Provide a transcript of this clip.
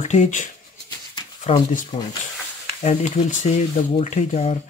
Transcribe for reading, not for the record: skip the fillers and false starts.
Voltage from this point, and it will say the voltage are.